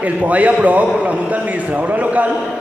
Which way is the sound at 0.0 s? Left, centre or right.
Right.